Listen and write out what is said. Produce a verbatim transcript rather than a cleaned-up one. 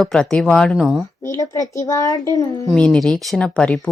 ప్రతివాడును మీలో ప్రతివాడును మీ నిరీక్షణ పరిపూర్ణ.